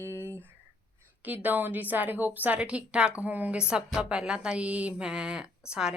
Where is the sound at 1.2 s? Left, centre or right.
Right.